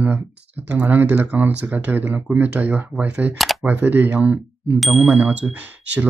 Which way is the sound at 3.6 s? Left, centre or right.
Right.